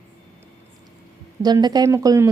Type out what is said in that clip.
దొండకాయ ముక్కలను.